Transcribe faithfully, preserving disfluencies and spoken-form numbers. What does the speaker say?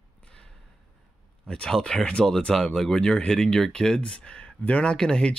I tell parents all the time, like when you're hitting your kids, they're not gonna hate